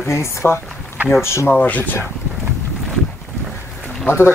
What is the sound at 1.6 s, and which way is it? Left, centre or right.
Speech, left.